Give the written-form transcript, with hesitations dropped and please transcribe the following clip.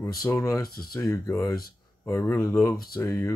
It was so nice to see you guys. I really love seeing you.